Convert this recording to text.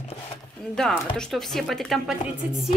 Да, то что все там по 37.